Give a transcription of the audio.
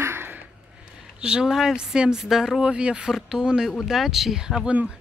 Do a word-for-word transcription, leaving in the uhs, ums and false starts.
Желаю всем здоровья, фортуны, удачи. А вон.